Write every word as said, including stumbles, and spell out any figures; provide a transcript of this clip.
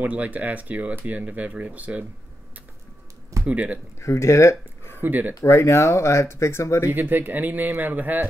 Would like to ask you at the end of every episode, who did it? Who did it? Who did it? Right now, I have to pick somebody? You can pick any name out of the hat.